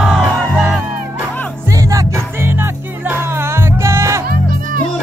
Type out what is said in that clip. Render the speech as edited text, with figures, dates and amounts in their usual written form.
চিনাকি চিনাকি লাগে।